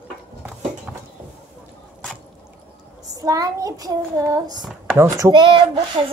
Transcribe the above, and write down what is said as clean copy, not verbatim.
Slime yapıyoruz. Yalnız çok Ve bu.